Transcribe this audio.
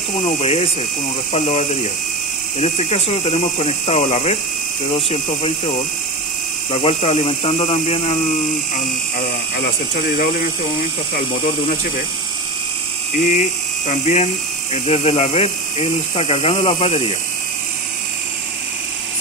Como una UPS con un respaldo de batería. En este caso tenemos conectado la red de 220 volts, la cual está alimentando también a la central hidráulica en este momento, hasta el motor de un HP. Y también desde la red él está cargando las baterías.